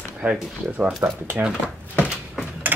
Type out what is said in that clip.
Package. That's why I stopped the camera.